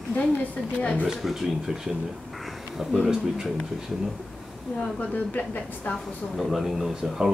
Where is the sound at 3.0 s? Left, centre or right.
Centre.